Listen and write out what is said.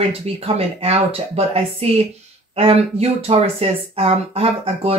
Going to be coming out, but I see you Tauruses have a good